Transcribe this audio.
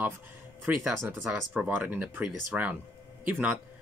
of 3,000 Tatakis provided in the previous round. If not,